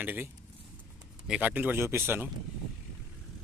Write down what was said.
ఇది మీకు అటు నుంచి కూడా చూపిస్తాను.